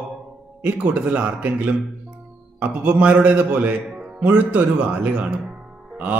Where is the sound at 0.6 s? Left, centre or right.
Right.